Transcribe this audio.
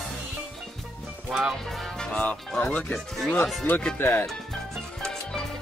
Wow. Wow. Well, look at that.